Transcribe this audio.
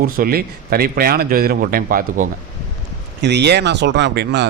ஊர் சொல்லி தனிப்படையான ஜோதிடம் ஒரு டைம் பார்த்துக்கோங்க. இது ஏன் நான் சொல்கிறேன் அப்படின்னா,